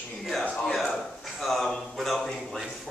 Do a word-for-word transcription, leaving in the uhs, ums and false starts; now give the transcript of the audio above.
Yeah, yeah. Um, without being blamed for.